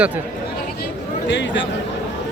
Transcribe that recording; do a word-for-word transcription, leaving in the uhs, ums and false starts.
আছে।